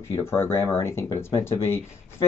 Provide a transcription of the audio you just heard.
Computer programmer or anything, but it's meant to be